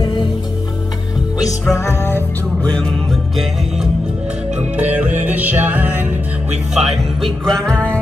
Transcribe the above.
We strive to win the game, preparing to shine. We fight and we grind.